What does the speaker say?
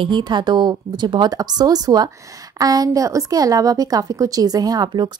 नहीं था, तो मुझे बहुत अफसोस हुआ। एंड उसके अलावा भी काफ़ी कुछ चीज़ें हैं, आप लोग।